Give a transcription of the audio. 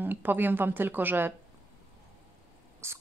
Powiem Wam tylko, że